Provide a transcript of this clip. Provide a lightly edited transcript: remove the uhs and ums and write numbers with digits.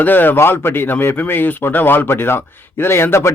வந்து வால்பட்டி நம்ம எப்பயுமே யூஸ் பண்ணுற வால்பட்டி தான். இதில் எந்த பட்டி